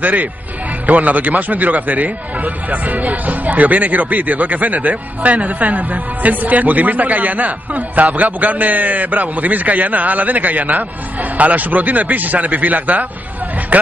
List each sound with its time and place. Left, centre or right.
0.0 s speech: right